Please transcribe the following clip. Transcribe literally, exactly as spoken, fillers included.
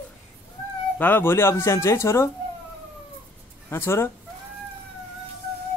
बाबा भोलि अफिस जान्छु है छोरो। छोरो।